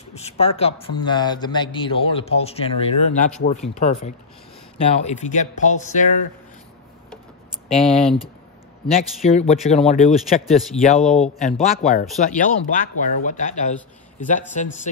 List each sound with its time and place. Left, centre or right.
0.1 s a man's voice: centre
7.7 s speech: centre
9.2 s a man's voice: centre
11.0 s speech: centre
11.4 s speech: centre